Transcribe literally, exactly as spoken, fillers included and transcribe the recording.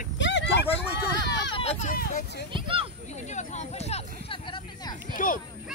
Go right away, go. That's it, that's it. You can do it, Colin. Push up, push up, get up in there. Go.